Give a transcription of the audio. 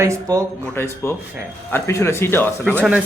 Spoke. মোটা spoke. হ্যাঁ। আর পিছনে সিটও আছে না ভাই? পিছনে।